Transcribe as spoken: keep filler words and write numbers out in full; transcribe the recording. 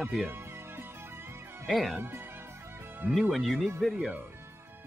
Champions and new and unique videos.